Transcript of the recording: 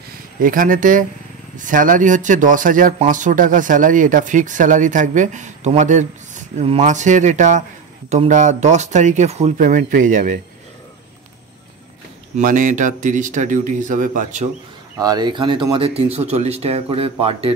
এখানেতে স্যালারি হচ্ছে 10,500 টাকা স্যালারি, এটা ফিক্সড স্যালারি থাকবে তোমাদের মাসের। এটা তোমরা 10 তারিখে ফুল পেমেন্ট পেয়ে যাবে, মানে এটা 30টা ডিউটি হিসাবে পাচ্ছ। আর এখানে তোমাদের 340 টাকা করে পার ডে।